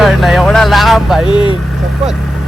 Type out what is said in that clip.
एवढा लांब भाई. शपथ.